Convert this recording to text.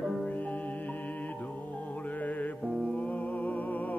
Dans les bois.